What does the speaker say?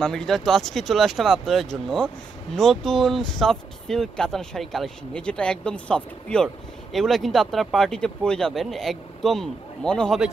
আমি হৃদয়। তো আজকে চলে আসলাম আপনাদের জন্য নতুন সফট সিল্ক কাতান শাড়ি কালেকশন নিয়ে, যেটা একদম সফট পিওর। এগুলো কিন্তু আপনারা পার্টিতে পরে যাবেন, একদম মনে হবে।